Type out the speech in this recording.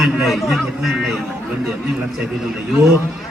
านได้ ยังเฮ็ดงานได้เหมือนเดิม ยังรับใช้พี่น้องได้อยู่